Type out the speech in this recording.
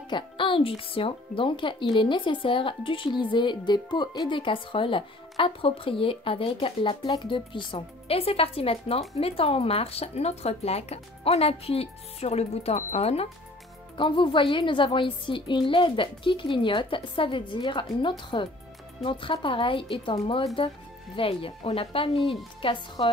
À induction, donc il est nécessaire d'utiliser des pots et des casseroles appropriés avec la plaque de cuisson. Et c'est parti maintenant, mettons en marche notre plaque. On appuie sur le bouton on. Quand vous voyez, nous avons ici une LED qui clignote, ça veut dire notre appareil est en mode veille. On n'a pas mis de casserole.